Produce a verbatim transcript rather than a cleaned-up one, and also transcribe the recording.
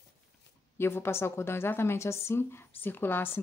E eu vou passar o cordão exatamente assim, circular assim.